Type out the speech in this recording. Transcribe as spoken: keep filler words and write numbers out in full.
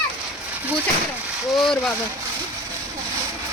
భూచక్రం. ఓరు బాబు.